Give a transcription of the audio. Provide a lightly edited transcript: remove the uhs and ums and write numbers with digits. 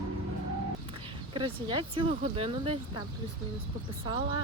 Коротше, я цілу годину десь там плюс-мінус пописала.